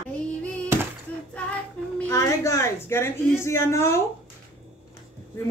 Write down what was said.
Baby, it's the time for me. Alright guys, getting easier now.